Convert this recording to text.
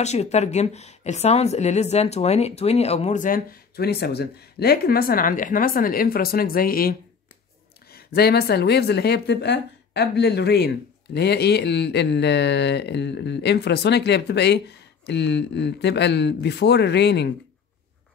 يترجم ال sounds اللي less than 20 أو more than 20,000. لكن مثلا عند إحنا مثلا ال infrasonic زي إيه؟ زي مثلا ال waves اللي هي بتبقى قبل ال rain، اللي هي إيه؟ ال infrasonic اللي هي بتبقى إيه؟ بتبقى before raining.